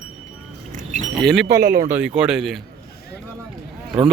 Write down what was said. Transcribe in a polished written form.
ఎన్ని పళ్ళలో ఉంటుంది ఈ కోడ ఇది? రెండు.